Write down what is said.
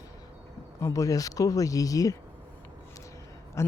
Обов'язково її.